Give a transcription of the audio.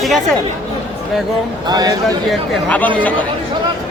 ঠিক আছে। বেগম খালেদা জিয়াকে হারিয়ে।